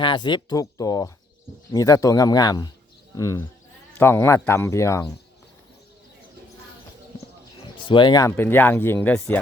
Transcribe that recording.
50 ทุกตัว มีแต่ตัวงามๆ ต้องมาตำพี่น้อง สวยงามเป็นอย่างยิ่งเด้อเสีย